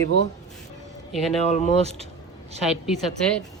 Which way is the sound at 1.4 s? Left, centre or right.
Left.